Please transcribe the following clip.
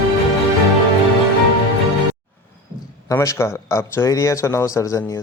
નમસ્કાર, આપ જોઈ રહ્યા છો નવસર્જન ન્યૂઝ.